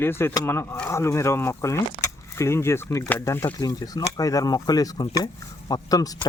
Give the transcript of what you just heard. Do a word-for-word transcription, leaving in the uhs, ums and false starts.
Place అయితే మనం ఆలుమేర మొక్కల్ని క్లీన్ చేసుకుని, గడ్డంతా క్లీన్ చేసుకుని ఒక ఐదారు మొక్కలు వేసుకుంటే మొత్తం.